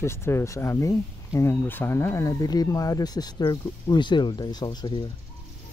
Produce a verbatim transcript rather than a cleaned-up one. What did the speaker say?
Sisters Ami and Rosanna, and I believe my other sister Griselda is also here.